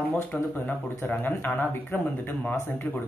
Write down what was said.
Almost வந்து பார்த்தீங்கன்னா பிடிச்சிடறாங்க. ஆனால் விக்ரம் வந்துட்டு மாஸ் என்ட்ரி.